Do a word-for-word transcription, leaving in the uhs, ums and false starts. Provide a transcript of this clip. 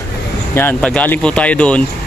Yan, pag galing po tayo doon,